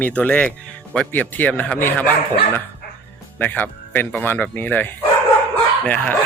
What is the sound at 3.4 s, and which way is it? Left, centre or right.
Speech, left.